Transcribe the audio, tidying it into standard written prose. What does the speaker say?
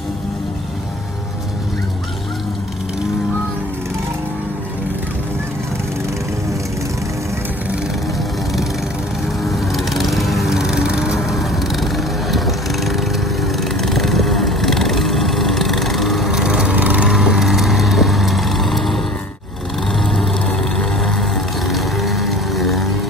(no speech)